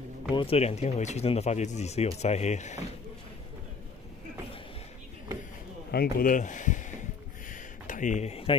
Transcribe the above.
不过这两天回去，真的发觉自己是有晒黑。韩国的太。